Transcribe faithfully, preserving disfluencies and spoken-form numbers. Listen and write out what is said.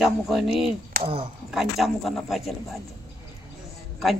అమ్ముకొని కంచి అమ్ముకున్న పైసలు బాధ్యత. కంచి.